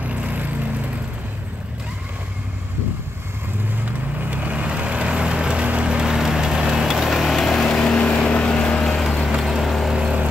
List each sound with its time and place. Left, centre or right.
0.0 s vehicle: right
3.8 s vehicle: right; by 9.9 s centre
9.9 s vehicle: centre